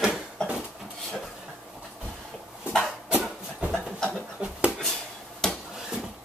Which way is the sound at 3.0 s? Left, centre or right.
Centre.